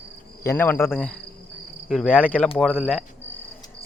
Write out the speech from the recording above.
என்ன பண்ணுறதுங்க, இவர் வேலைக்கெல்லாம் போகிறதில்ல.